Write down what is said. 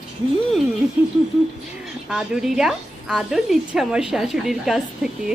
আদরিরা আদর নিচ্ছে আমার শাশুড়ির কাছ থেকে।